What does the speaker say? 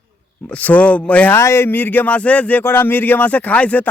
So হ্যাঁ, এই মির্গে মাছে যে কটা মির্গে মাছে খাইছে।